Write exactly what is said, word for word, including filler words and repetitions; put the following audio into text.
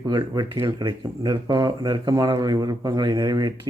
வெற்றிகள் கிடைக்கும். நெருக்க நெருக்கமானவர்களின் விருப்பங்களை நிறைவேற்றி.